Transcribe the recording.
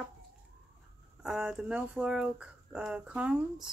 The Millefloro cones.